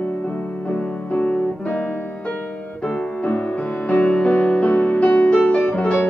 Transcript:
(no speech)